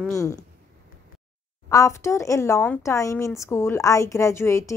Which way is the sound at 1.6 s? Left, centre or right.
Centre.